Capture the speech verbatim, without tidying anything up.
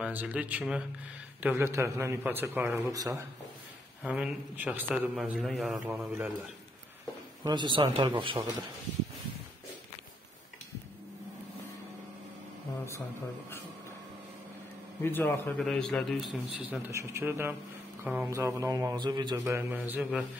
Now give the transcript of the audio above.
Mənzildir. Kimə dövlət tərəfindən ipoteka ayrılıbsa, həmin şəxslər də mənzildən yararlana bilərlər. Burası sanitar qovşağıdır. Sanitar qovşağıdır. Video axıra qədər izlədiyiniz üçün sizdən təşəkkür edirəm. Kanalımıza abunə olmağınızı, video bəyənməyinizi və